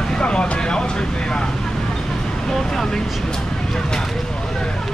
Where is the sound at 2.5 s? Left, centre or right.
Centre.